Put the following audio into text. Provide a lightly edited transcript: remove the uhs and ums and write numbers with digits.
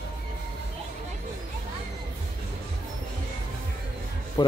Por